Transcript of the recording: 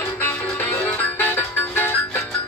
(no speech)